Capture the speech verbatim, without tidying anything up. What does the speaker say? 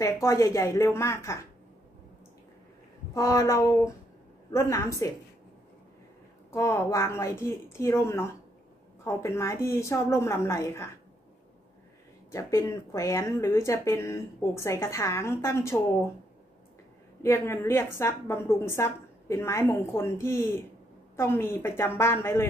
แต่กอใหญ่ๆเร็วมากค่ะ พอเรา รดน้ำเสร็จ ก็วางไว้ที่ที่ร่มเนาะ เขาเป็นไม้ที่ชอบร่มลำไหลค่ะ จะเป็นแขวนหรือจะเป็นปลูกใส่กระถางตั้งโชว์ เรียกเงินเรียกทรัพย์บำรุงทรัพย์เป็นไม้มงคลที่ต้องมีประจำบ้านไว้เลย